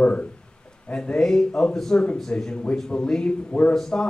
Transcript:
Word. And they of the circumcision which believed were astonished.